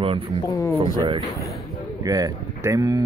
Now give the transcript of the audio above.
Run from Greg. Yeah, damn.